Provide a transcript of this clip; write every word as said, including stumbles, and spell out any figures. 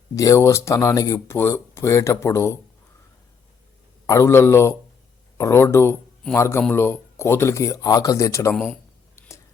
దేవస్థానానికి పో పోయేటప్పుడు అడవులలో రోడ్డు మార్గంలో కోతులకి ఆకలి తీర్చడము.